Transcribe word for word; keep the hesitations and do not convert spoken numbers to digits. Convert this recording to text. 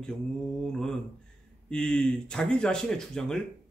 경우는 이 자기 자신의 주장을